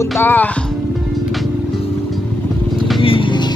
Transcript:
Punta.